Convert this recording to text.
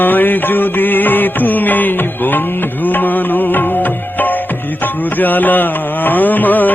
যদি তুমি বন্ধু মানো, কিছু জ্বালা।